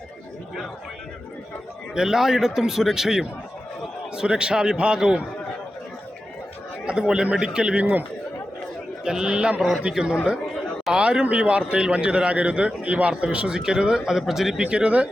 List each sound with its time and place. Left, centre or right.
2.0 s a man's voice: centre
6.8 s a man's voice: centre
9.0 s a man's voice: centre
9.6 s a man's voice: centre
10.9 s a man's voice: right; by 14.6 s centre
14.6 s a man's voice: right